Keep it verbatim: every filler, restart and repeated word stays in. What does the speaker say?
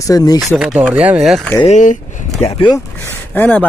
Nexia qatorida ham, eh, gap yo'q. Ana.